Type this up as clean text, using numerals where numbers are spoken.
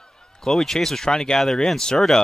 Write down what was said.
Chloe Chase was trying to gather it in. Serta.